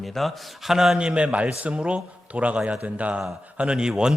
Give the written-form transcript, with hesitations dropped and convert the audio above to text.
하나님의 말씀으로 돌아가야 된다 하는 이.